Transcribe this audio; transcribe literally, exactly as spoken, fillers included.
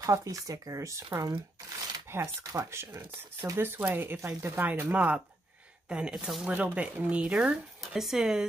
puffy stickers from past collections. So this way, if I divide them up, then it's a little bit neater. This is